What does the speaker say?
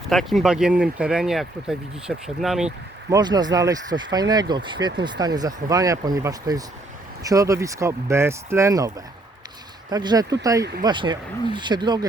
W takim bagiennym terenie, jak tutaj widzicie przed nami, można znaleźć coś fajnego w świetnym stanie zachowania, ponieważ to jest środowisko beztlenowe. Także tutaj właśnie widzicie drogę.